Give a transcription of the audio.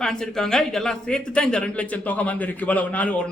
Fans இருக்காங்க. இதெல்லாம் சேர்த்து தான் இந்த 2 லட்சம் தொகை வந்திருக்கு இவ்வளவு நாள் ஒரு.